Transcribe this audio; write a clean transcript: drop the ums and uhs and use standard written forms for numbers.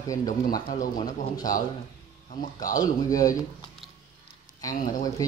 Phim đụng vô mặt nó luôn mà nó cũng không sợ nữa, không mắc cỡ luôn mới ghê chứ. Ăn mà nó quay phim.